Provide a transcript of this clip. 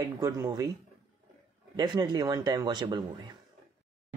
Good movie. Definitely one time watchable movie.